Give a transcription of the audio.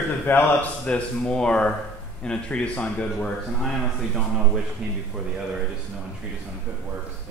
Develops this more in A Treatise on Good Works, and I honestly don't know which came before the other. I just know in Treatise on Good Works.